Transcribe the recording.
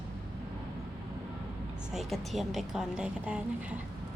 ใส่กระเทียมไปก่อนเลยก็ได้นะคะ